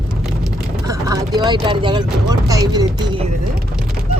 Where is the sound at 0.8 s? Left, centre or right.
Centre.